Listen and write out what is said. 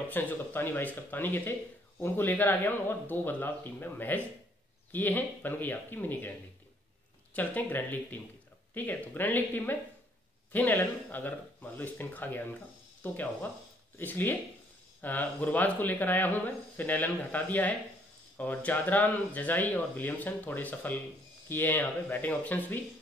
Option जो कप्तानी vice कप्तानी के थे उनको लेकर आ गया हूँ और दो बदलाव टीम में महज किए हैं, बन गई आपकी mini grand league team. चलते हैं grand league team की तरफ, ठीक है। तो grand league team में फिन एलन अगर मान लो स्पिन खा गया उनका तो क्या होगा, तो इसलिए गुरबाज को लेकर आया हूं मैं, फिन एलन हटा दिया है और जादरान, जजाई और विलियमसन थोड़े सफल किए हैं यहाँ पे बैटिंग ऑप्शंस भी।